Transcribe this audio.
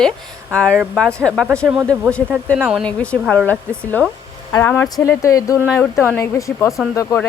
আর বাতাসের মধ্যে বসে থাকতে না অনেক বেশি ভালো লাগতেছিল। আর আমার ছেলে তো এই দোলনায় উঠতে অনেক বেশি পছন্দ করে।